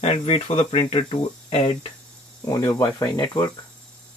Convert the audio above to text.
And wait for the printer to add on your Wi-Fi network.